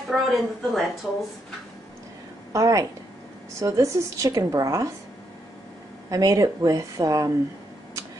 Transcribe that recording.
Throw it in with the lentils. Alright, so this is chicken broth. I made it with